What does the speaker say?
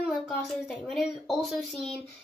Lip glosses that you might have also seen.